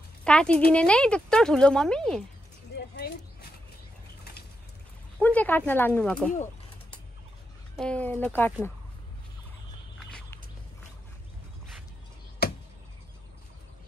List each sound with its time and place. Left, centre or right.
0.2 s speech: centre
2.7 s a sound: left
4.2 s bird: left
5.2 s speech: centre
7.7 s speech: centre
12.4 s a sound: left